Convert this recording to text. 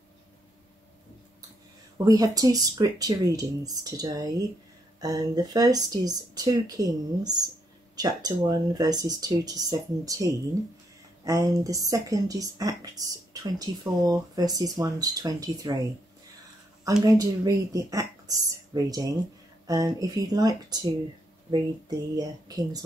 Well, we have two scripture readings today. The first is 2 Kings chapter 1 verses 2 to 17, and the second is Acts 24 verses 1 to 23. I'm going to read the Acts reading. If you'd like to read the Kings